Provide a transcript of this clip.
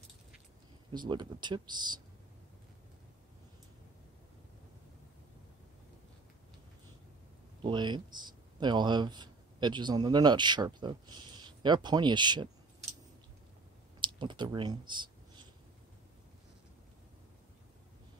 Here's a look at the tips. Blades. They all have edges on them. They're not sharp though. They are pointy as shit. Look at the rings.